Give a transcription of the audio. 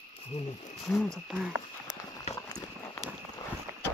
너무 좋다.